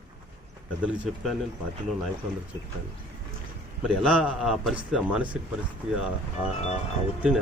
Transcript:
పెద్దలకు చెప్పాను, నేను పార్టీలో నాయకులందరికీ చెప్పాను. మరి ఎలా ఆ పరిస్థితి, ఆ మానసిక పరిస్థితి, ఆ ఒత్తిడిని.